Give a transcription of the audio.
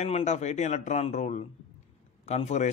Alignment of 18 electron rule configuration.